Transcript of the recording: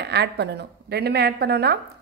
Add பண்ணணும். ரெண்டுமே add பண்ணோன்னா